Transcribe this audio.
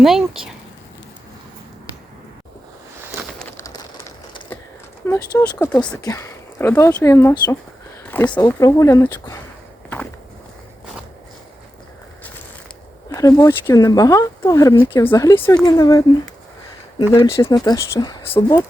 Ненькі. Ну що ж, котусики, продовжуємо нашу лісову прогуляночку. Грибочків небагато, грибників взагалі сьогодні не видно. Не дивлячись на те, що субота.